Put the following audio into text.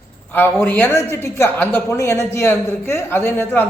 ஒரு எனர்ஜெட்டிக்காக அந்த பொண்ணு எனர்ஜியாக இருந்திருக்கு. அதே நேரத்தில்.